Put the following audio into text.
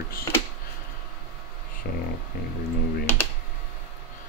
So I'm removing.